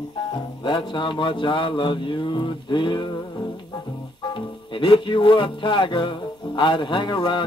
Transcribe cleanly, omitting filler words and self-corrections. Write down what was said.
That's how much I love you, dear. And if you were a tiger, I'd hang around.